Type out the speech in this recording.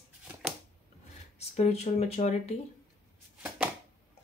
Spiritual maturity.